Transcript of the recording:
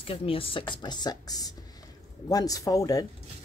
Give me a 6 by 6. Once folded,